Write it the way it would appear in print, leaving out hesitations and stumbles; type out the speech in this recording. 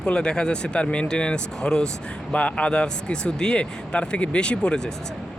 করলে দেখা যাচ্ছে তার মেনটেনেন্স খরচ বা আদার্স কিছু দিয়ে তার থেকে বেশি পড়ে যাচ্ছে।